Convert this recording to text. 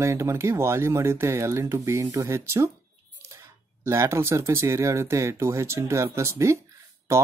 ఏంటి మనకి? Volume అడిగితే L into B into H, lateral surface area అడిగితే 2H into L plus B.